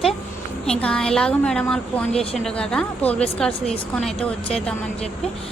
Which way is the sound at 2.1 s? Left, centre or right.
Left.